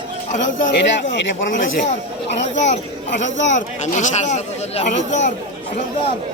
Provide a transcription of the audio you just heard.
8000। এটা পরম হয়েছে। 8000, 8000। আমি 7,500। 8000, 8000।